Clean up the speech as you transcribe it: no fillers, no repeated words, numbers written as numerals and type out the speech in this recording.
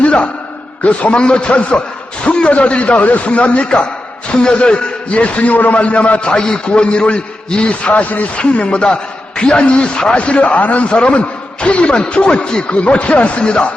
그 소망 놓지 않소. 순교자들이 다 어디 순교합니까? 순교자들 예수님으로 말미암아 자기 구원 이룰 이 사실이 생명보다 귀한 이 사실을 아는 사람은 죽이면 죽었지 그 놓지 않습니다.